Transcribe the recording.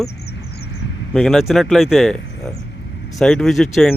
మీకు నచ్చినట్లయితే site visit చేయండి.